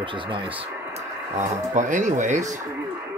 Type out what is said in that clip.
Which is nice. But anyways,